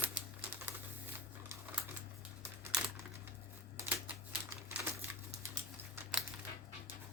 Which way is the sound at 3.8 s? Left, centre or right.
Centre.